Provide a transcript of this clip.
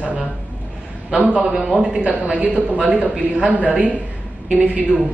Sana. Namun kalau memang mau ditingkatkan lagi, itu kembali ke pilihan dari individu.